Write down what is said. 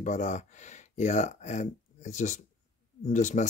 But yeah, and it's just, I'm just messing.